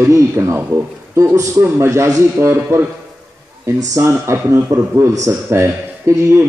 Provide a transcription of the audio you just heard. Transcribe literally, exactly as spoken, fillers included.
शरीक ना हो, तो उसको मजाजी तौर पर इंसान अपने ऊपर बोल सकता है कि जी ये।